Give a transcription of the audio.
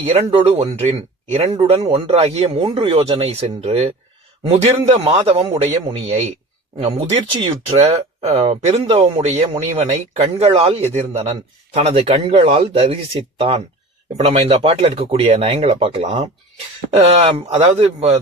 இரண்டொடு ஒன்றின், இரண்டுடன் ஒன்றாகிய 3 யோஜனை சென்று முதிர்ந்த மாதவம் உடைய முனியை, முதிர்ச்சியுற்ற பெருந்தவமுடைய முனிவனை கண்களால் எதிர்ந்தனன், தனது கண்களால் தரிசித்தான். இப்ப நம்ம இந்த பாட்டுல இருக்கக்கூடிய நயங்களை பார்க்கலாம். அதாவது